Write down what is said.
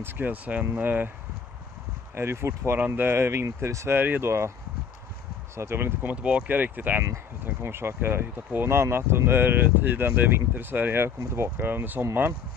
Sen är det ju fortfarande vinter i Sverige då. Så att jag vill inte komma tillbaka riktigt än. Utan jag kommer försöka hitta på något annat under tiden det är vinter i Sverige. Jag kommer tillbaka under sommaren.